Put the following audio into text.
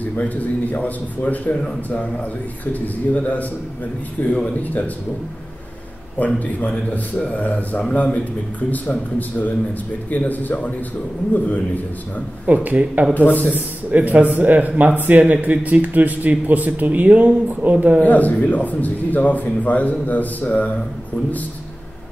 Sie möchte sich nicht außen vorstellen und sagen, also ich kritisiere das, wenn ich gehöre nicht dazu. Und ich meine, dass Sammler mit Künstlern, Künstlerinnen ins Bett gehen, das ist ja auch nichts Ungewöhnliches. Ne? Okay, aber das Trotzdem, ist etwas, macht sie eine Kritik durch die Prostituierung oder? Ja, sie will offensichtlich darauf hinweisen, dass Kunst